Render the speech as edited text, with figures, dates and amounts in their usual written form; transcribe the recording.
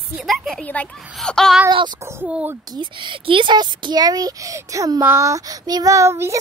See, look at you, like all those cool geese. Geese are scary to mommy, but we just.